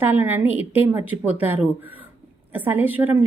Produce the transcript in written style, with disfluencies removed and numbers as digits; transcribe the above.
కష్టాలన్నీ ఇట్టే మర్చిపోతారు. సలేశ్వరం.